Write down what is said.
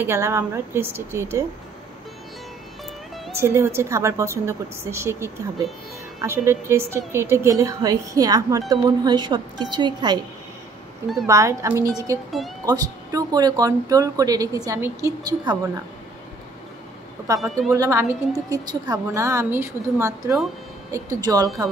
গেলাম আমরা টেস্টি ট্রিটে। ছেলে হচ্ছে খাবার পছন্দ করতেছে, সে কি খাবে? আসলে টেস্টি ট্রিটে গেলে হয় কি, আমার তো মনে হয় সব কিছুই খাই, কিন্তু বাট আমি নিজেকে খুব কষ্ট করে কন্ট্রোল করে রেখেছি, আমি কিচ্ছু খাবো না। ও পাপাকে বললাম আমি কিন্তু কিচ্ছু খাবো না, আমি শুধুমাত্র একটু জল খাবো।